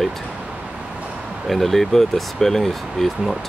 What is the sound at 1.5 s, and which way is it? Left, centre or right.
Speech, centre.